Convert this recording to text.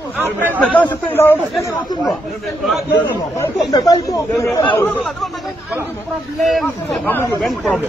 Mais dans ce pays-là, on respecte aucune loi. Non, bàyyi ko, mais bàyyi ko. Amuñu benn problème.